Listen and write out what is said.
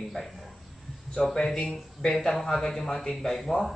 Bike mo. So, pwedeng benta mo kagad yung mountain bike mo.